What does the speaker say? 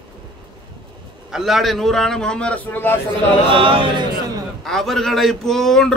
அல்லாஹ்வுடைய நூறான முஹம்மது ரசூலுல்லாஹி ஸல்லல்லாஹு அலைஹி வஸல்லம் அவர்களை போன்ற.